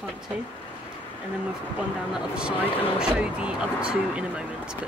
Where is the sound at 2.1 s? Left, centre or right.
Centre.